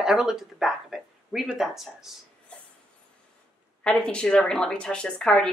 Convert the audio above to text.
Ever looked at the back of it? Read what that says. I didn't think she was ever going to let me touch this card. You